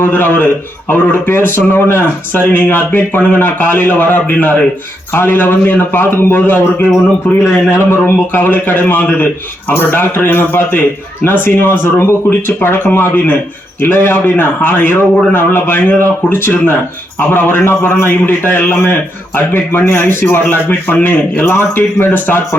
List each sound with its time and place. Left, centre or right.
0.0 s a man's voice: left
7.8 s a man's voice: left